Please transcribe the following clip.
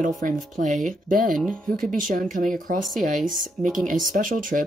Middle frame of play, Benn, who could be shown coming across the ice, making a special trip.